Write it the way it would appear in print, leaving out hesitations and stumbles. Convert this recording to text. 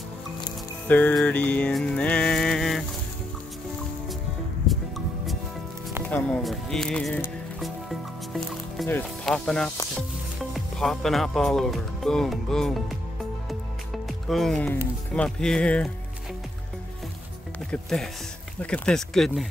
30 in there. Come over here. They're just popping up, just popping up all over. Boom, boom, boom. Come up here. Look at this. Look at this goodness.